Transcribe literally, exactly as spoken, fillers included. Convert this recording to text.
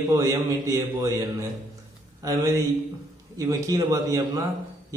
Power m into a power n. அதுமாதிரி இப்போ கீழே பார்த்தீங்க அப்படின்னா.